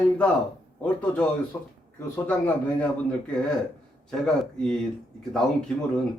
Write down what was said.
입니다. 오늘 또 그 소장과 매니아분들께 제가 이렇게 나온 기물은.